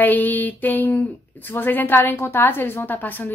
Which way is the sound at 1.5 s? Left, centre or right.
Left.